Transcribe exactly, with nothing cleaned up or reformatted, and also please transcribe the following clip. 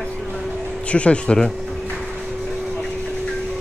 trzy sześć cztery.